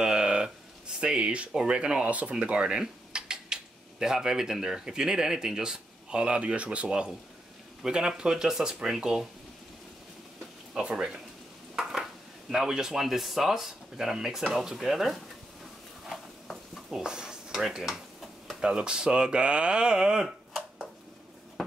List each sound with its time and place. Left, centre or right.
0.0 s a sound: centre
1.7 s speech: centre
2.0 s speech: right
7.8 s speech: centre
10.7 s speech: centre
11.7 s speech: centre
16.4 s a sound: centre
17.0 s stir: centre
18.6 s speech: centre